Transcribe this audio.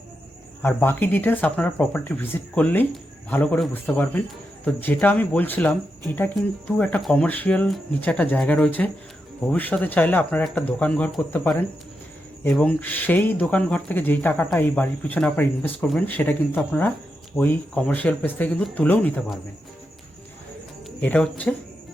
আর বাকি ডিটেলস আপনারা property visit করলেই ভালো করে বুঝতে পারবেন। তো যেটা আমি বলছিলাম, এটা কিন্তু একটা কমার্শিয়াল নিচে একটা জায়গা রয়েছে। ভবিষ্যতে চাইলে আপনারা একটা দোকান ঘর করতে পারেন এবং সেই দোকান ঘর থেকে যেই টাকাটা এই বাড়ির পিছনে আপনারা ইনভেস্ট করবেন, সেটা কিন্তু আপনারা ওই কমার্শিয়াল প্লেস থেকে কিন্তু তুলেও নিতে পারবেন। এটা হচ্ছে।